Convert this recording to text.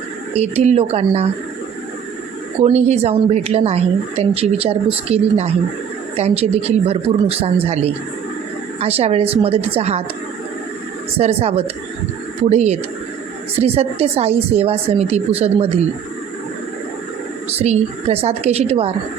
येथील लोकांना कोणीही जाऊन भेटलं नाही, त्यांची विचारपूस केली नाही, त्यांचे देखील भरपूर नुकसान झाले. अशा वेळेस मदतीचा हात सरसावत पुढे येत श्री सत्य साई सेवा समिती पुसदमधील श्री प्रसाद केशिटवार.